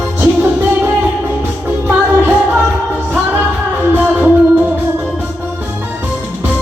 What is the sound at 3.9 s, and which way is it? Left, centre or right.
Music, right.